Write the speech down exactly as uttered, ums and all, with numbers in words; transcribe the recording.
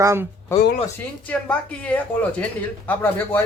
કામ. હવે ઓલો સિંચેન બાકી છે એક, ઓલો જેનિલ આપણા ભેગો.